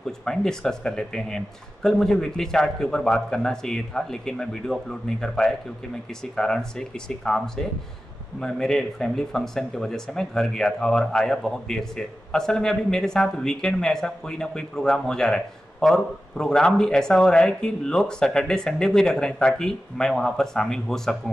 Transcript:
कुछ point discuss कर लेते हैं। कल मुझे वीकली चार्ट के ऊपर बात करना चाहिए था, लेकिन मैं वीडियो अपलोड नहीं कर पाया क्योंकि मैं किसी कारण से, किसी काम से, मैं मेरे फैमिली फंक्शन की वजह से मैं घर गया था और आया बहुत देर से। असल में अभी मेरे साथ वीकेंड में ऐसा कोई ना कोई प्रोग्राम हो जा रहा है और प्रोग्राम भी ऐसा हो रहा है कि लोग सैटरडे संडे को ही रख रहे हैं ताकि मैं वहाँ पर शामिल हो सकूँ।